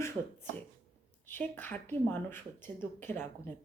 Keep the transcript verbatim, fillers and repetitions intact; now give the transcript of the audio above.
হচ্ছে, সে খাঁটি মানুষ হচ্ছে দুঃখের আগুনে।